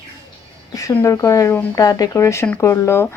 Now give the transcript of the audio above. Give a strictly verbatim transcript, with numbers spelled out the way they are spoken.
সুন্দর করে রুমটা ডেকোরেশন করলো।